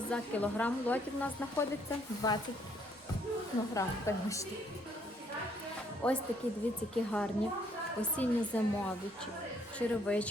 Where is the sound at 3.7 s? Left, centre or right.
Centre.